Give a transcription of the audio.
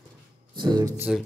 Tsü.